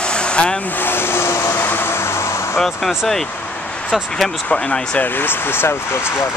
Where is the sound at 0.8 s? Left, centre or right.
Left.